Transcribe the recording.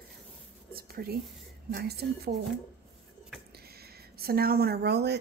It's pretty nice and full. So now I want to roll it.